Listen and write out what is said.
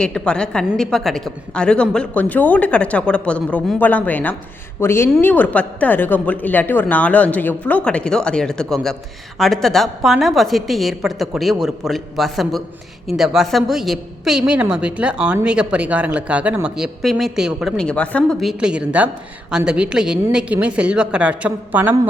கேட்டு பாருங்கள், கண்டிப்பாக கிடைக்கும். அருகம்புல் கொஞ்சோண்டு கிடச்சா கூட போதும், ரொம்பலாம் வேணாம். ஒரு எண்ணி ஒரு 10 அருகம்புல் இல்லாட்டி ஒரு 4 5 எவ்வளோ கிடைக்குதோ அதை எடுத்துக்கோங்க. அடுத்ததாக பண வசத்தை ஏற்படுத்தக்கூடிய ஒரு பொருள் வசம்பு. இந்த வசம்பு எப்பயுமே நம்ம வீட்டில் ஆன்மீக பரிகாரங்களுக்காக நமக்கு எப்பயுமே தேவைப்படும். நீங்கள் வசம்பு வீட்டில் இருந்தால் அந்த வீட்டில் என்றைக்குமே செல்வ கடாட்சம், பணம்.